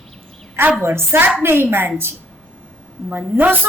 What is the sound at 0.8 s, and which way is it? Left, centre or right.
A woman's voice, right.